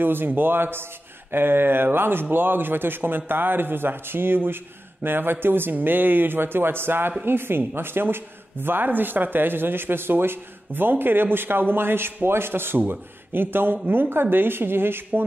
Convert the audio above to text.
Os inboxes, lá nos blogs vai ter os comentários dos artigos, né? Vai ter os e-mails, vai ter o WhatsApp, enfim, nós temos várias estratégias onde as pessoas vão querer buscar alguma resposta sua. Então, nunca deixe de responder.